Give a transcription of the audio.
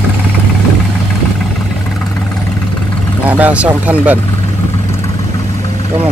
Ngã ba sông Thanh Bình. Có một